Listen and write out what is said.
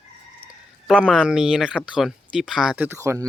ประมาณนี้นะครับทุกคนที่พาทุกคน